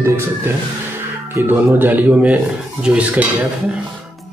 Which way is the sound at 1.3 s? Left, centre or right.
Right.